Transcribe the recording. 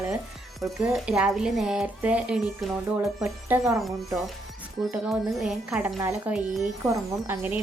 അവൾക്ക് രാവിലെ നേരത്തെ എണീക്കണോണ്ട് ഓള് പെട്ടെന്ന് ഉറങ്ങും കേട്ടോ. സ്കൂളിലൊക്കെ വന്ന് വേഗം കടന്നാലൊക്കെ വേഗം ഉറങ്ങും. അങ്ങനെ.